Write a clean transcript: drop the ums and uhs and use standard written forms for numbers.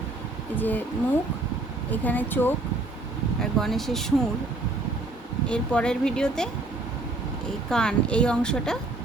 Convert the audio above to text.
এই যে মুখ, এখানে চোখ আর গণেশের শুঁড়। এর পরের ভিডিওতে এই কান, এই অংশটা।